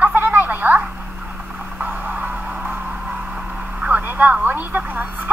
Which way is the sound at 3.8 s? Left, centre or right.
Right.